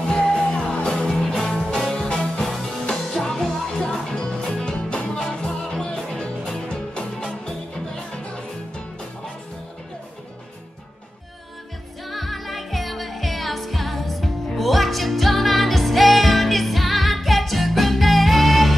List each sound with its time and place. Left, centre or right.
0.0 s music: left
1.3 s music: centre; by 8.3 s left
12.1 s music: centre